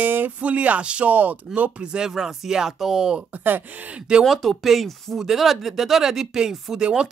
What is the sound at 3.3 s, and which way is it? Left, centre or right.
Speech, right.